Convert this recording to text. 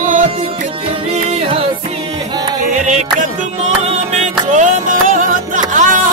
कितनी हसी है। तेरे कदमों में जो मौत।